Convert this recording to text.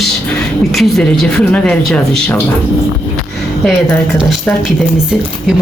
200 derece fırına vereceğiz inşallah. Evet arkadaşlar, pidemizi